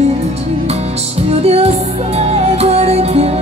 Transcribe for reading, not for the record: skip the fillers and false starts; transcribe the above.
想着岁月的。